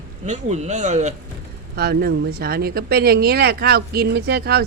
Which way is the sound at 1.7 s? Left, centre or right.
Right.